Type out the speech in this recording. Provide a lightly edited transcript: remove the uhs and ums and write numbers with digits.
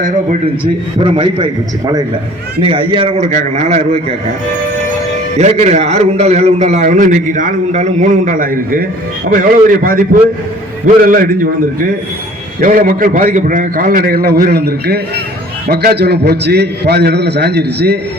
ரூபா போயிட்டு இருந்துச்சு, பூரா மைப்பாகி போச்சு, மழை இல்லை. இன்றைக்கி 5000 கூட கேட்கல, 4000 ரூபாய் கேட்க. ஏக்கர் 6 குண்டால் 7 குண்டால் ஆகணும், இன்னைக்கு 4 குண்டாலும் 3 குண்டால் ஆகிருக்கு. அப்போ எவ்வளோ பெரிய பாதிப்பு, வீடெல்லாம் இடிஞ்சு விழுந்திருக்கு, எவ்வளோ மக்கள் பாதிக்கப்படுறாங்க, கால்நடைகள்லாம் உயிரிழந்திருக்கு, மக்காச்சோளம் போச்சு, பாதி இடத்துல சாஞ்சிடுச்சு.